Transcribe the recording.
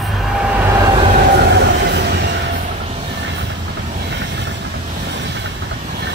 (no speech)